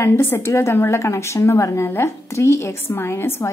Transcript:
രണ്ട് സെറ്റുകൾ തമ്മിലുള്ള കണക്ഷൻ എന്ന് പറഞ്ഞാൽ 3x - y.